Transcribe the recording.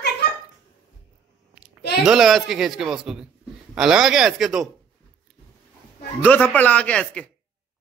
दो लगा इसके खींच के बॉस्को के। हाँ लगा क्या इसके, दो दो थप्पड़ लगा के इसके।